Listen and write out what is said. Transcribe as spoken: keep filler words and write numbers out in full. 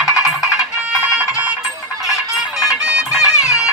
(no speech)